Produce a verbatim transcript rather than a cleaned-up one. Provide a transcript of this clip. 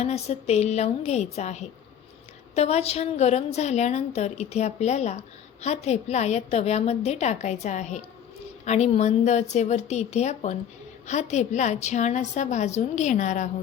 असं तेल लावून घ्यायचं आहे. तवा छान गरम झाल्यानंतर इथे आपल्याला हा थेपला या तव्यामध्ये टाकायचा आहे आणि मंद आचेवरती इथे आपण हा थेपला छान असा भाजून घेणार आहोत.